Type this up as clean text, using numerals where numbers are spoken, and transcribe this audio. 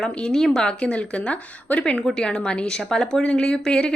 ഇനിയും ബാക്കി നിൽക്കുന്ന ഒരു പെൺകുട്ടിയാണ് മനീഷ. പലപ്പോഴും നിങ്ങൾ ഈ പേര്